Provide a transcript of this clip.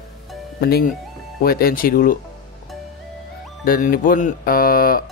Mending wait and see dulu. Dan ini pun.